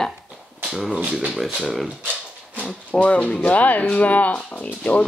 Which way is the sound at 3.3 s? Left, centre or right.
Left.